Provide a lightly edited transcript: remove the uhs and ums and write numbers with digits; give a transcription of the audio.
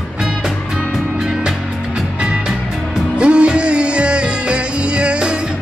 Ooh, yeah.